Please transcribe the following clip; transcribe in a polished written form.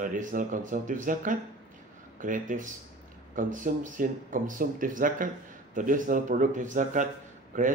Traditional consumptive zakat, creative consumptive zakat, traditional productive zakat,